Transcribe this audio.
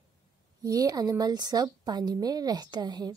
ये एनिमल सब पानी में रहता है।